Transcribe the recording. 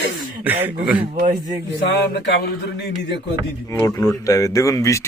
সামনে কাপড় ভিতরে নিয়ে নিজে করে দিদি। লোট লোট টাইপের। দেখুন বৃষ্টি।